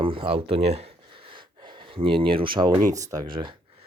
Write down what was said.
Auto nie ruszało nic, także.